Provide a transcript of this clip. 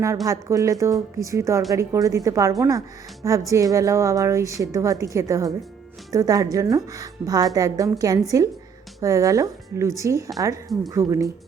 আর ভাত করলে তো কিছুই তরকারি করে দিতে পারবো না, ভাবছি এবেলাও আবার ওই সেদ্ধ ভাতই খেতে হবে। তো তার জন্য ভাত একদম ক্যান্সেল হয়ে গেল, লুচি আর ঘুগনি।